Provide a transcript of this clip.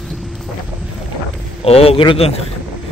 그래도.